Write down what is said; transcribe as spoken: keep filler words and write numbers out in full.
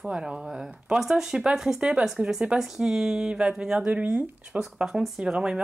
Alors, euh, pour l'instant, je suis pas attristée parce que je sais pas ce qui va advenir de lui. Je pense que par contre, si vraiment il meurt,